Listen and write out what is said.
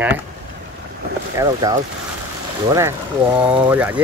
Cá đâu trời. Lửa nè. Wow, dạ.